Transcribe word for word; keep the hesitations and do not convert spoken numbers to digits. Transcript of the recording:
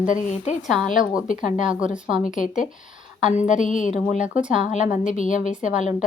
అందరి అయితే చాలా ఓపిక అండి ఆ గురుస్వామికి అయితే. అందరి ఇరుములకు చాలా మంది బియ్యం వేసే వాళ్ళు ఉంటారు.